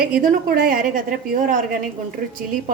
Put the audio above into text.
ಇದನ್ನು ಕೂಡ ಯಾರಿಗಾದ್ರೆ pure organic Guntur chilli.